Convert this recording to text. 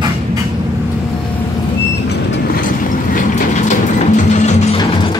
(no speech)